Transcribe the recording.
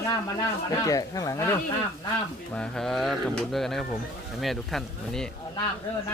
ไปแกะข้างหลังกันด้วย มาครับทำบุญด้วยกันนะครับผมแม่ทุกท่านวันนี้ น้ำเด้อ